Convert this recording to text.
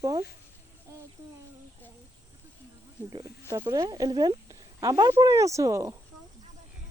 পর? 8, 9, 10. তারপরে 11। আবার পড়ে গেছো।